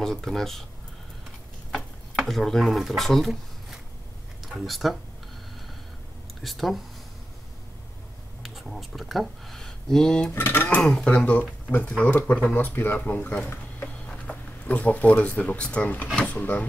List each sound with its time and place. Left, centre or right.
0.0 s speech: centre
2.1 s speech: centre
6.4 s speech: centre
8.4 s speech: centre
10.3 s speech: left
10.8 s speech: centre